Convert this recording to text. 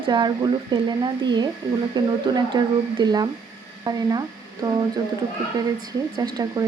জারগুলো ফেলে না দিয়ে এগুলোকে নতুন একটা রূপ দিলাম। পারি না তো যতটুকু পেরেছি চেষ্টা করে।